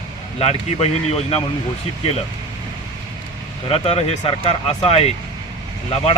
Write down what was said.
लाडकी बहीण योजना म्हणून घोषित केलं. खरं तर हे सरकार असं आहे, लबाडा.